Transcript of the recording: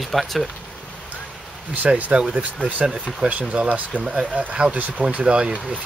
Back to it. You say it's dealt with. They've sent a few questions. I'll ask them. How disappointed are you, if